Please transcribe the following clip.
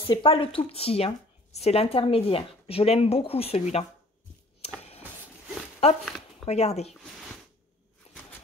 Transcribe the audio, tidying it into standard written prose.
C'est pas le tout petit, hein. C'est l'intermédiaire. Je l'aime beaucoup celui-là. Hop, regardez.